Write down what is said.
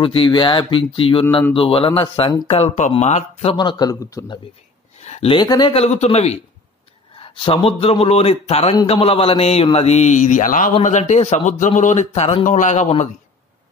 వ్యాపించియున్నందువలన సంకల్ప మాత్రమున కలుగుతున్నవి, లేకనే కలుగుతున్నవి. సముద్రములోని తరంగముల వలనే ఉన్నది. ఇది ఎలా ఉన్నదంటే సముద్రములోని తరంగంలాగా ఉన్నది.